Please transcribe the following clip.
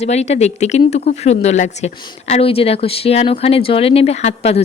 বাড়িটা দেখতে কিন্তু খুব সুন্দর লাগছে। আর ওই যে দেখো শ্রেয়ান ওখানে জলে নেমে হাত পা।